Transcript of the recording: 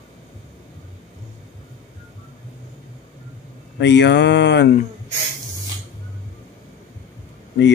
Ayan.